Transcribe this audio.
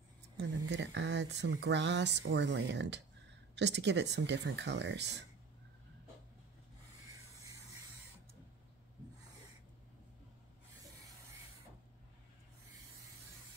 And I'm going to add some grass or land just to give it some different colors.